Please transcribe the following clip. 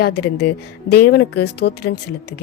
தேவனுக்கு ஸ்தோத்திரம் செலுத்துகிறேன்.